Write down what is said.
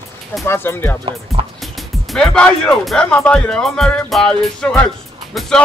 Kɔfa asɛm de abrɛ me. Me ba yerɛ o, bɛrima ba yerɛ, ɔmɛwe baa yɛ hyew ɛ. Mesɛ.